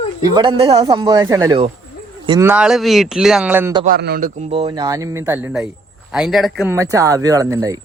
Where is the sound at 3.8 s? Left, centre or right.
Right; by 7.7 s centre.